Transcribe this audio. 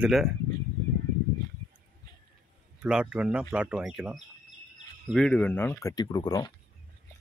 இதில் பிளாட் வேணுன்னா பிளாட் வாங்கிக்கலாம், வீடு வேணுன்னாலும் கட்டி கொடுக்குறோம்.